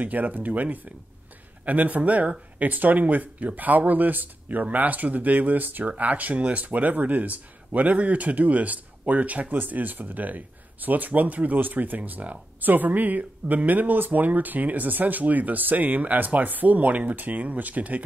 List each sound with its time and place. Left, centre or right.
0.0 s speech: right